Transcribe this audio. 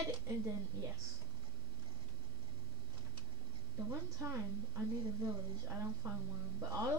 And then, yes. The one time I need a village, I don't find one. But all